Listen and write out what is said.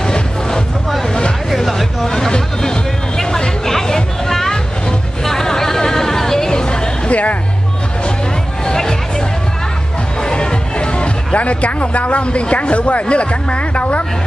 Đúng rồi, hồi nãy thì lợi rồi là cầm hết. Nhưng mà khán giả dễ thương lắm. Thì à. Khán giả dễ thương lắm. Ra nơi cắn còn đau lắm, không tin cắn thử coi, như là cắn má đau lắm.